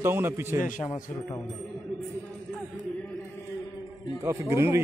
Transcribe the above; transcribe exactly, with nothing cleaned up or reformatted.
Town है पीछे। ये शामासुर टाउन है। काफ़ी ग्रीनरी।